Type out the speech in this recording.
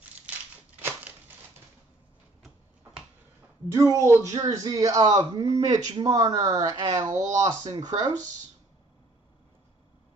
Dual jersey of Mitch Marner and Lawson Crouse.